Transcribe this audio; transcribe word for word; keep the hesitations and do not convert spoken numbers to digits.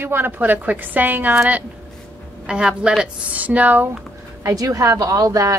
Do want to put a quick saying on it. I have Let It Snow. I do have all that.